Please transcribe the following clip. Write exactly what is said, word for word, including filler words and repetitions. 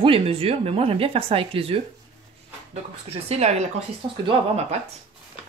Vous les mesures, mais moi j'aime bien faire ça avec les œufs. Donc parce que je sais la, la consistance que doit avoir ma pâte.